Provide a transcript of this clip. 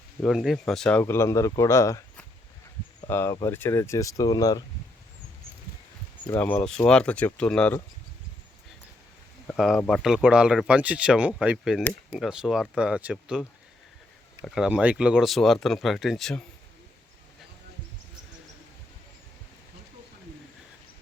ఇవ్వండి, మా సేవకులందరూ కూడా పరిచర్య చేస్తూ ఉన్నారు. గ్రామాల్లో సువార్త చెప్తున్నారు. బట్టలు కూడా ఆల్రెడీ పంచిచ్చాము, అయిపోయింది. ఇంకా సువార్త చెప్తూ అక్కడ మైక్లో కూడా సువార్తను ప్రకటించాం.